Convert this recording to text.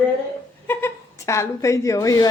ચાલુ થઈ ગયો હવે.